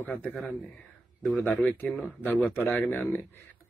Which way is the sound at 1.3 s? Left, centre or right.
Left.